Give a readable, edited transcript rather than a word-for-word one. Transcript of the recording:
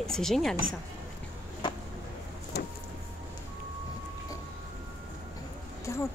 C'est génial ça. 40.